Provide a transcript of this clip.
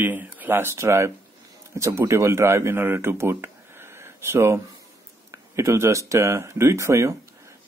Flash drive. It's a bootable drive in order to boot. So it will just do it for you.